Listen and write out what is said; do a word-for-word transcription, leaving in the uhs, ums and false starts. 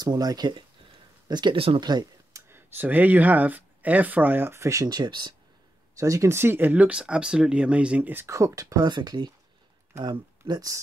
More like it. Let's get this on a plate. So here you have air fryer fish and chips. So as you can see, it looks absolutely amazing. It's cooked perfectly. Um, let's